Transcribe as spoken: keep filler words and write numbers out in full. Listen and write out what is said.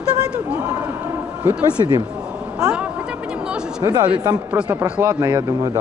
Давай тут где-то. Тут посидим? Да, хотя бы немножечко. Ну да, там просто прохладно, я думаю, да.